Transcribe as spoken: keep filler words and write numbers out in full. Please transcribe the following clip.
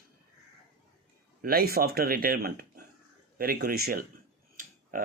Life after retirement, very crucial.